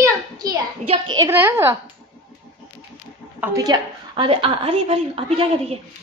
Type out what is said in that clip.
क्या इधर है ना थोड़ा। आप ही क्या, अरे अरे भाई आप ही क्या कर रही है?